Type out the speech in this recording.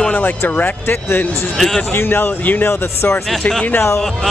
Want to like direct it, then just because you know the source material, you know.